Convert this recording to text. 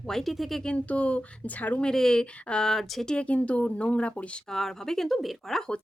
ওয়াইটি থেকে কিন্তু ঝাড়ু মেরে ঝেঁটিয়ে কিন্তু নোংরা পরিষ্কারভাবে কিন্তু বের করা হচ্ছে।